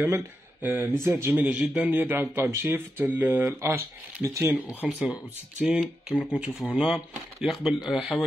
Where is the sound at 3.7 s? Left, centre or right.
Right.